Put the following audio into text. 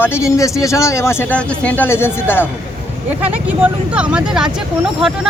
সঠিক ইনভেস্টিগেশন হোক এবং সেটা হচ্ছে সেন্ট্রাল এজেন্সির দ্বারা হোক। এখানে কি বলুন তো, আমাদের রাজ্যে কোনো ঘটনা।